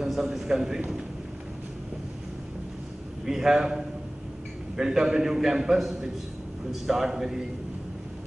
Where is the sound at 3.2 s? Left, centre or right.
Centre.